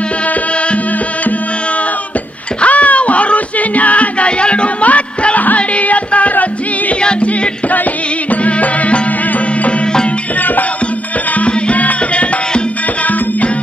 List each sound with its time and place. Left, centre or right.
2.6 s music: left
7.0 s music: left
8.3 s music: left
11.3 s music: left